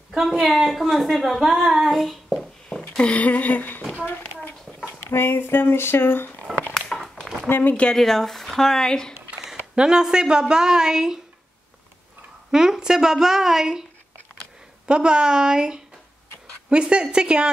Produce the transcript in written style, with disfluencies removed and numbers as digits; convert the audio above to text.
Come here, come and say bye-bye. Wait, let me show. Let me get it off. All right. No, say bye-bye. Say bye-bye. Bye-bye. We said take your hand.